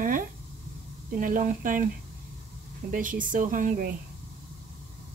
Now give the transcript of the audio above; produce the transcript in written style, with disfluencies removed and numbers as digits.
Huh? Been a long time. I bet she's so hungry.